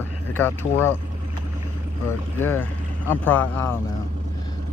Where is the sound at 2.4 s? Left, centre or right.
Centre.